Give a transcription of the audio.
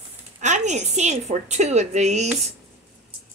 I didn't send for two of these.